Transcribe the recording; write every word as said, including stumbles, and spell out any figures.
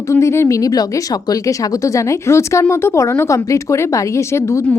নতুন দিনের মিনি ব্লগে সকলকে স্বাগত জানাই। রোজকার মতো পড়ানো কমপ্লিট করে বাড়ি এসে দুধ।